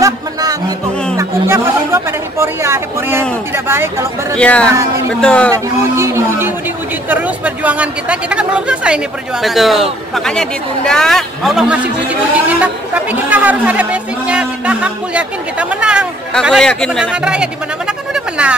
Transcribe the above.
Menang gitu. Takutnya 02 pada hiporia. Hiporia itu tidak baik kalau berlebihan. Iya, betul. Kita diuji, diuji, diuji terus perjuangan kita. Kita kan belum selesai ini perjuangan. Betul. Makanya ditunda. Allah masih uji-uji kita. Tapi kita harus ada basicnya. Kita hakul yakin kita menang. Hakul yakin kemenangan rakyat di mana-mana kan udah menang.